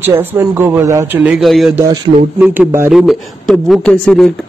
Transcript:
Jasmine को पता चलेगा याददाश्त लौटने के बारे में, तब वो कैसे रिएक्ट।